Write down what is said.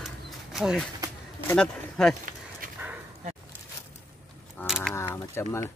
Oi, penat. Hai. Macam mana?